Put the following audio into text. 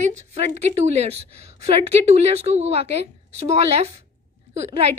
Front की to layers, front की two layers को घुमा के small F right.